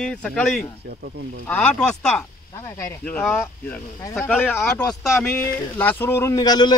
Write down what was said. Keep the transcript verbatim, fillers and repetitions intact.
सकाळी आठ वाजता अ, सकाळी आठ वाजता आम्ही लासूरवरून निघालेलो.